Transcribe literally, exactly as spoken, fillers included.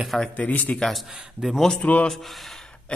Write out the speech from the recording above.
Características de monstruos.